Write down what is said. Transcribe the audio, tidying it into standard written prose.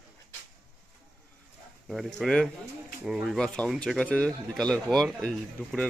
গাড়ি করে রবিবার সাউন্ড চেক আছে বিকালের পর, এই দুপুরের।